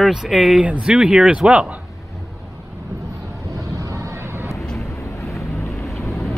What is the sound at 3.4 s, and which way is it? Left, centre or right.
Vehicle, right.